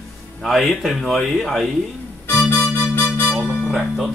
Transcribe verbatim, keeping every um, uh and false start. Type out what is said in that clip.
Aí, terminou aí, aí volta pro Ré. Então.